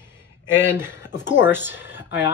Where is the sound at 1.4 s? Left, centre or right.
Centre.